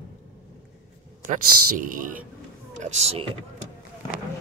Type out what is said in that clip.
Let's see. Let's see.